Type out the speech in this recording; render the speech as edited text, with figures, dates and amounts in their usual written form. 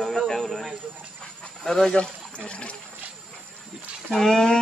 ទៅលើចុះ។